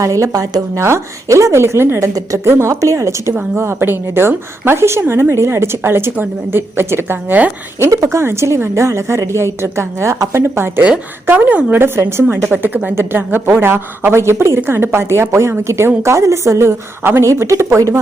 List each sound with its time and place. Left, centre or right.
0.0 s a woman's voice: right
11.3 s a woman's voice: right
11.8 s a woman's voice: right